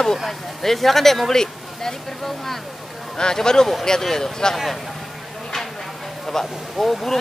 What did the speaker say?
Bu? Silakan deh mau beli. Dari Perbaungan. Nah, coba dulu Bu, lihat dulu itu. Silakan, silakan. Coba Bu. Oh, burung.